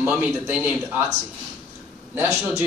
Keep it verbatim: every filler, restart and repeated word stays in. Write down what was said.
Mummy that they named Otzi. National